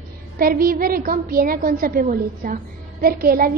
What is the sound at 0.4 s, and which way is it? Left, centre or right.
A woman's voice, right.